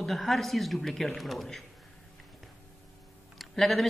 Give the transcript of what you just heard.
د هر څیز duplicate جوړول شو. لکه د.